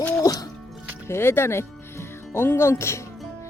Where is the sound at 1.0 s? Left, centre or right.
Left.